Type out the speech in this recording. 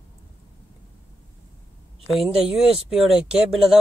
So இந்த யூஎஸ்பியோட கேபிளை தான்.